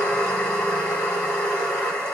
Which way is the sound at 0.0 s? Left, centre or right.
Centre.